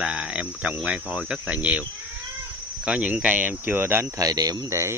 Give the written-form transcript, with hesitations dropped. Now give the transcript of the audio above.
Là em trồng mai phôi rất là nhiều. Có những cây em chưa đến thời điểm để.